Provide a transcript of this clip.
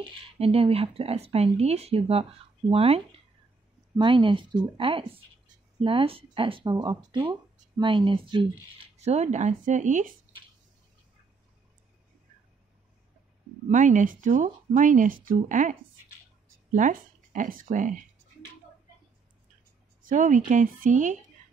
And then we have to expand this. You got 1 minus 2x plus x power of 2 minus 3. So the answer is minus 2 minus 2x plus x square. So we can see